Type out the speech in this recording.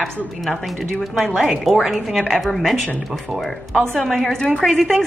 Absolutely nothing to do with my leg or anything I've ever mentioned before. Also, my hair is doing crazy things.